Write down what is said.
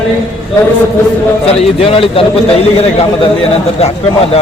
Sir, ಈ ದೇವನಹಳ್ಳಿ ತಾಲೂಕು ತೈಲಿಗೆರೆ ಗ್ರಾಮದಲ್ಲಿ ಏನಂತಂದ್ರೆ ಅಕ್ರಮ.